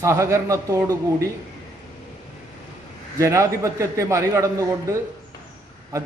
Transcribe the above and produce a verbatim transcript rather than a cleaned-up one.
സഹകരണത്തോടുകൂടി ജനാധിപത്യത്തെ മറികടന്നുകൊണ്ട്.